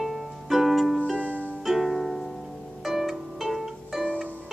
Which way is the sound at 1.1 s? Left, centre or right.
Left.